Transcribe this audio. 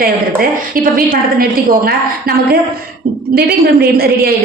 ஆகிடுது. இப்போ பீட் பண்ணுறது நிறுத்திக்கோங்க. நமக்கு whipping cream ready ஆகிடுது.